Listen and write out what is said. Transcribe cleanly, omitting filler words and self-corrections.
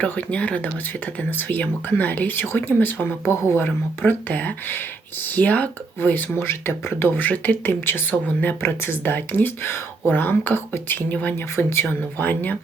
Доброго дня, рада вас вітати на своєму каналі. Сьогодні ми з вами поговоримо про те, як ви зможете продовжити тимчасову непрацездатність у рамках оцінювання функціонування.